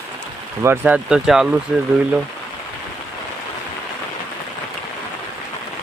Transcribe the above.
વરસાદ તો ચાલુ છે, જોઈ લો.